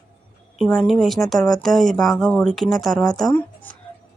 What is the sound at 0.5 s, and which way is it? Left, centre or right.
Speech, centre.